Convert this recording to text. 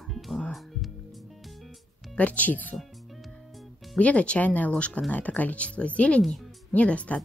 горчицу. Где-то чайная ложка на это количество зелени недостаточно.